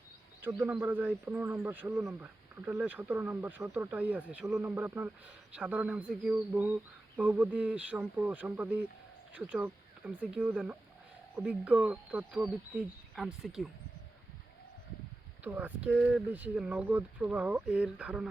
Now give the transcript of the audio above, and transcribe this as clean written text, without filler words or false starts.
14 নম্বরে যাই, 15 নম্বর, 16 নম্বর, টোটালে 17 নম্বর, 17টাই আছে। 16 নম্বর আপনার সাধারণ এমসিকিউ, বহুপদী সম্পাদী সূচক এমসিকিউ, দেন অভিজ্ঞ তথ্য ভিত্তিক এমসিকিউ। তো আজকে বেশি নগদ প্রবাহ এর ধারণা।